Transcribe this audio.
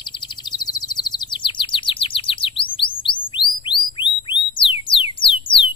(no speech)